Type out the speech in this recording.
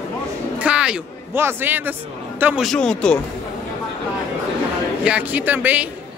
Caio, boas vendas, tamo junto. E aqui também.